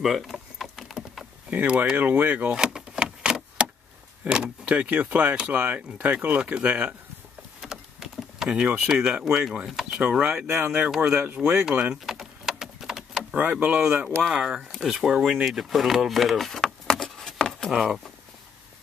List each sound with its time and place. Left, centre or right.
0.0 s a sound: centre
1.5 s speech: right
2.5 s vehicle: centre
4.3 s speech: centre
7.6 s power windows: centre
8.5 s speech: centre
10.0 s speech: centre
11.4 s speech: centre
11.9 s a sound: centre
13.3 s speech: right
14.0 s speech: centre
15.5 s speech: centre
16.8 s keys jangling: centre
17.6 s speech: centre